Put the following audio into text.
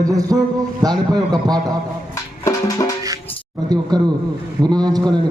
చేస్తూ దానిపై ఒక పాట. ప్రతి ఒక్కరూ వినియోగించుకోవాలని.